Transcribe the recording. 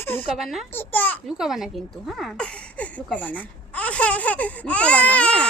লুকাবা না, লুকাবা না কিন্তু, হ্যাঁ, লুকাবা না, লুকাবা না, হ্যাঁ।